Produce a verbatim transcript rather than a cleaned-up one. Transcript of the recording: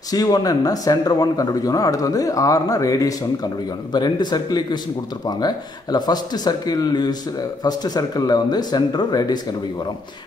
C one என்ன centre one கண்டுபிடிக்கணும். அடுத்து வந்து ஆர்னா ரேடியஸ் ஒன் கண்டுபிடிக்கணும். இப்போ ரெண்டு சர்க்கிள் ஈக்குவேஷன் கொடுத்துருப்பாங்க. அதில் first circle use first சர்க்கிளில் வந்து சென்டர் ரேடியஸ் கண்டுபிடிக்க போகிறோம்.